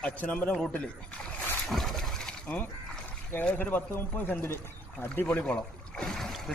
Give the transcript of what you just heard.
അച്ഛനമ്പലം റൂട്ടിൽ ഏകദേശം ഒരു 10-30 സെന്റിൽ അടിപൊളി കുളം.